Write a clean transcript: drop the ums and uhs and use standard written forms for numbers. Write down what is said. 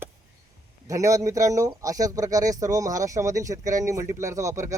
धन्यवाद मित्रांनो. अशाच प्रकारे सर्व महाराष्ट्रामधील शेतकऱ्यांनी मल्टीप्लायरचा वापर करा.